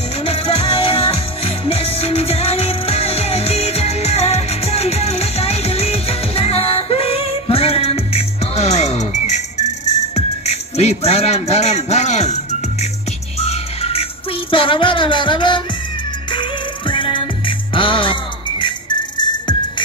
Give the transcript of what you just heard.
휘파람, 휘바람, 바람, 바람. 바람, 바람, 바람, 바람. 아.